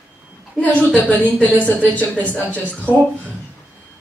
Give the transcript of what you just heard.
Ne ajută Părintele să trecem peste acest hop.